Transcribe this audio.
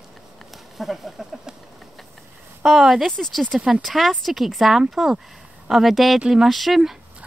Oh, this is just a fantastic example of a deadly mushroom.